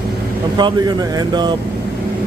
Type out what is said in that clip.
I'm probably gonna end up